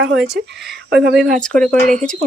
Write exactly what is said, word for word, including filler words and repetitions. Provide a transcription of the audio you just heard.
হয়েছে ওইভাবেই ভাঁজ করে করে রেখেছি।